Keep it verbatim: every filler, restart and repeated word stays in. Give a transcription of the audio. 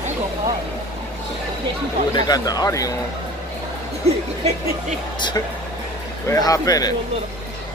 Ooh, they got the audio on. Wait, hop in it.